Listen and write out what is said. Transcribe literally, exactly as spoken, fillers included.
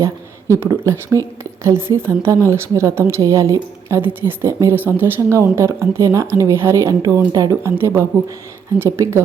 ఇప్పుడు లక్ష్మి కలిసి సంతాన లక్ష్మి వ్రతం చేయాలి, అది చేస్తే మీరు సంతోషంగా ఉంటారు అంతేనా అని విహారీ అంటూ ఉంటాడు. అంతే బాబు అని చెప్పి.